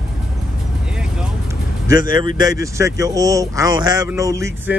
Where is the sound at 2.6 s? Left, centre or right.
Centre.